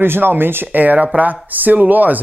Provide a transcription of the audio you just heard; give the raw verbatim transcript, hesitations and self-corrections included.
Originalmente era para celulose.